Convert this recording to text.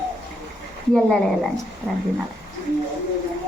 ಎಲ್ಲೆಲ್ಲ ಎಲ್ಲ ಅಂಚ ರಡ್ಡ್ ದಿನ.